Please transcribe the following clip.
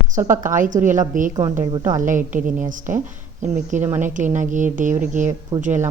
ಸ್ವಲ್ಪ ಕಾಯಿ ತುರಿ ಎಲ್ಲ ಬೇಕು ಅಂತ ಹೇಳ್ಬಿಟ್ಟು ಅಲ್ಲೇ ಇಟ್ಟಿದ್ದೀನಿ ಅಷ್ಟೇ. ಇನ್ನು ಮಿಕ್ಕಿದ್ದು ಮನೆ ಕ್ಲೀನಾಗಿ ದೇವರಿಗೆ ಪೂಜೆ ಎಲ್ಲ.